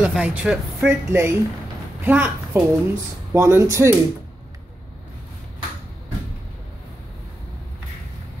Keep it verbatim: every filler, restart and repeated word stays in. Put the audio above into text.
Elevator at Fridley, platforms one and two.